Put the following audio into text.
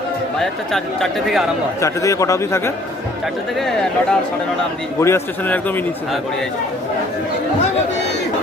বাজারটা 4টে থেকে আরম্ভ হয়। 4টে থেকে কটা অবধি থাকে? 4টে থেকে 9টা 9:30 অবধি। গড়িয়া স্টেশনের একদমই নিচে। হ্যাঁ, গড়িয়া।